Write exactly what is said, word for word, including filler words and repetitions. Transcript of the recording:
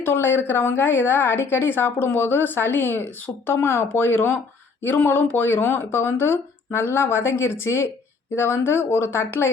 தொல்லை இருக்கிறவங்க இதை அடிக்கடி சாப்பிடும்போது சளி சுத்தமாக போயிடும், இருமலும் போயிடும். இப்போ வந்து நல்லா வதங்கிருச்சு. இதை வந்து ஒரு தட்டில்.